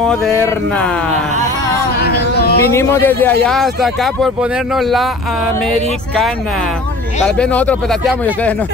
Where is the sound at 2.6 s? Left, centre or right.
Centre.